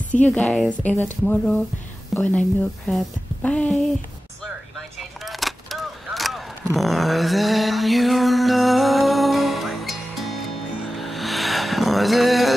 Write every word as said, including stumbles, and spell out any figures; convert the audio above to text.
See you guys either tomorrow or when I meal prep. Bye. Slur, you mind changing that? No, not at all. More than you know, more than.